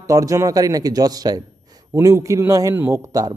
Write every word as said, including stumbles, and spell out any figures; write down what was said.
তর্জমাকারী নাকি জজ সাহেব? উনি উকিল নহেন, মোক্তার।